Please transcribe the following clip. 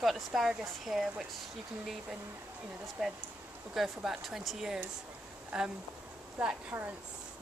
Got asparagus here, which you can leave in, you know, this bed will go for about 20 years. Black currants.